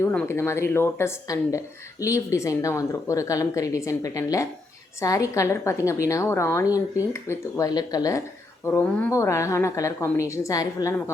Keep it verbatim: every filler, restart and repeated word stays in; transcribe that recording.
நமக்கு இந்த மாதிரி lotus and leaf design தான் வந்துடும் ஒரு கலம்கரி டிசைன் பேட்டர்னில். சாரீ கலர் பார்த்திங்க அப்படின்னா ஒரு onion pink with violet colour. ரொம்ப ஒரு அழகான கலர் காம்பினேஷன். சாரீ ஃபுல்லாக நமக்கு.